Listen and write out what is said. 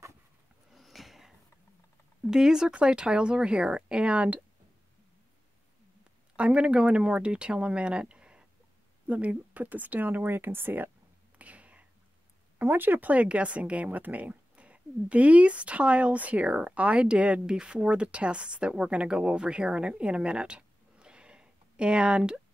These are clay tiles over here, and I'm going to go into more detail in a minute. Let me put this down to where you can see it. I want you to play a guessing game with me. These tiles here I did before the tests that we're going to go over here in a minute. And